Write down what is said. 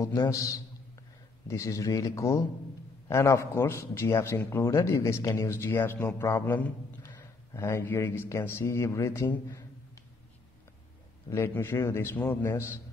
Smoothness, this is really cool. And of course GApps included. You guys can use GApps, no problem. And here you can see everything. Let me show you the smoothness.